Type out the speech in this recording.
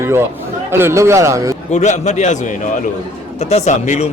ပြီးတော့အဲ့လိုလုပ်ရတာမျိုး။ ကိုတို့အမှတ်တရဆိုရင်တော့အဲ့လိုတသက်စာမေးလို့။